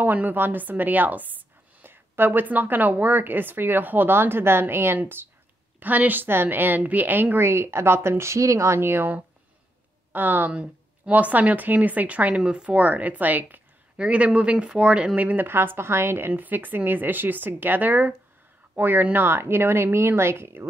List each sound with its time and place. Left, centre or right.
0.0 s a woman's voice: right